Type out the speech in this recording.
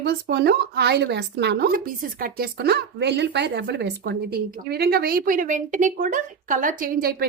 Table spoon oil వేస్తున్నాను. Pieces cut చేసుకున్న వెల్లుల్లిపాయ రెబ్బలు వేసుకోండి దీంట్లో. ఈ విధంగా వేయిపోయిన వెంటనే కూడా కలర్ చేంజ్ అయిపోయిన.